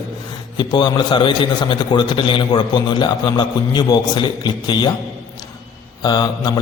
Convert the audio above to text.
ഇപ്പോൾ നമ്മൾ സർവേ ചെയ്യുന്ന സമയത്ത് കൊടുത്തിട്ടില്ലെങ്കിലും കുഴപ്പമൊന്നുമില്ല. അപ്പോൾ നമ്മൾ ആ കുഞ്ഞു ബോക്സിൽ ക്ലിക്ക് ചെയ്യുക. നമ്മൾ.